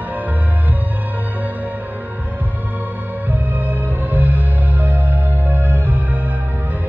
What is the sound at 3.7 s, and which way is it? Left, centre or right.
Music, right.